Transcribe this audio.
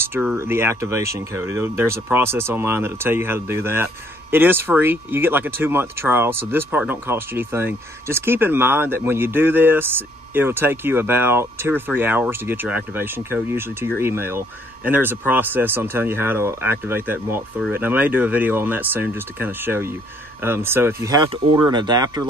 The activation code. There's a process online that'll tell you how to do that. It is free. You get like a 2-month trial, so this part don't cost you anything. Just keep in mind that when you do this, it'll take you about 2 or 3 hours to get your activation code, usually to your email. And there's a process on telling you how to activate that and walk through it. And I may do a video on that soon just to kind of show you. So if you have to order an adapter